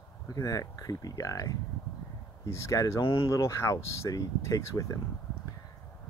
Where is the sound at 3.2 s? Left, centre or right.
Left.